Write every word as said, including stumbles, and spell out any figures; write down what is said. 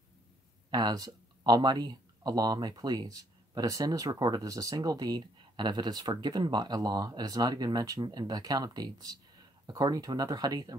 As Almighty Allah may please. But a sin is recorded as a single deed, and if it is forgiven by Allah, it is not even mentioned in the account of deeds. According to another hadith.